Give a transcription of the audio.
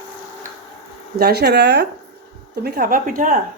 যাই সারা, তুমি খাবা পিঠা?